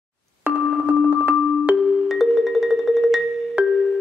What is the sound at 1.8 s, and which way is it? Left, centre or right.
Music, centre.